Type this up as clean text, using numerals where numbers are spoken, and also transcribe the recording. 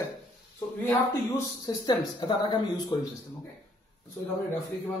So we have to use systems. এটা এটাকে আমি ইউজ কৰিম চিষ্টেম, অ'কে। চ' এইটো আমি ৰাফলি কিমান?